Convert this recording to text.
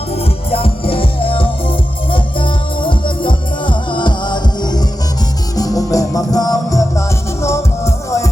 อย่างแก้วแม่แก้วจะจนหน้าที โอ้แม่มะพร้าวเนื้อตันน้องเอ๋ย